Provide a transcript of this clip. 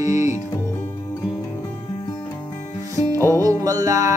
All my life.